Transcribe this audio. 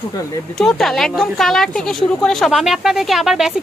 Total একদম colour থেকে শুরু করে সব। আমি আপনাদেরকে আবার বেসিক।